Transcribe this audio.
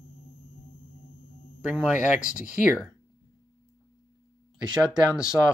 Bring my X to here. I shut down the saw